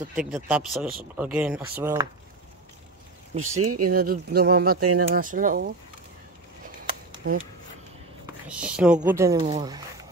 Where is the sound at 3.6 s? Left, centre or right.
Right.